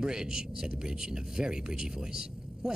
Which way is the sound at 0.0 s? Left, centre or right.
Centre.